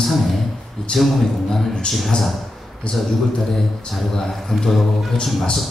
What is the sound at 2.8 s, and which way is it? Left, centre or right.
Speech, left.